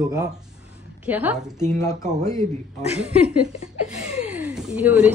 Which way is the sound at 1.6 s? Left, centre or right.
Centre.